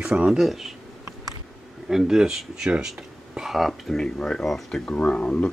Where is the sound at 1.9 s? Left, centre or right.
Centre.